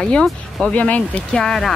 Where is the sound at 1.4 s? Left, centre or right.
Centre.